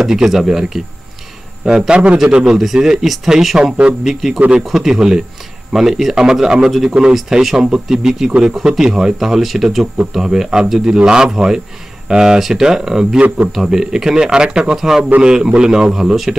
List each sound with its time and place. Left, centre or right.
0.0 s speech: centre
7.2 s speech: centre
10.9 s speech: right
14.8 s speech: centre